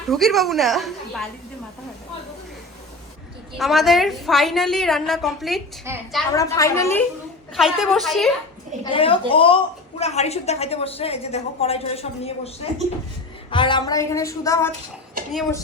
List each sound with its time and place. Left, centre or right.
0.1 s a woman's voice: centre
3.6 s a woman's voice: centre
6.3 s a woman's voice: centre
8.8 s a woman's voice: centre
13.5 s speech: centre